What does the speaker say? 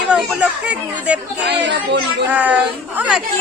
উপলক্ষে গুরুদেবকে কি।